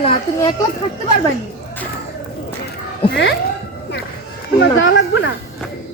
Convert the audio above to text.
না, তুমি একলা থাকতে পারবা নি? হ্যাঁ, তোমার যাওয়া লাগবে না।